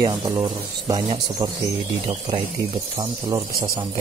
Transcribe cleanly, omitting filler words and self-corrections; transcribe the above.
Yang telur banyak seperti di Dr. IT Bird Farm, telur bisa sampai